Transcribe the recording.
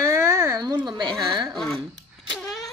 À, mun của mẹ hả? Ừ.